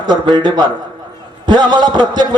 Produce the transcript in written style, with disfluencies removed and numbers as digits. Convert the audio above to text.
Doctor बेर्डेपार हे आम्हाला प्रत्येक.